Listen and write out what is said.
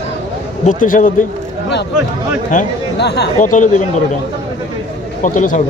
32,000 দিই। হ্যাঁ, কত হলে দেবেন গরুটা? কত হলে ছাড়বেন?